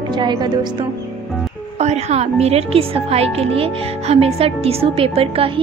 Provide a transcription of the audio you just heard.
जाएगा दोस्तों। और हाँ, मिरर की सफाई के लिए हमेशा टिश्यू पेपर का ही।